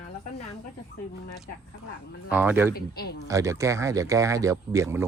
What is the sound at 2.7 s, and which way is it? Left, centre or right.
Speech, left.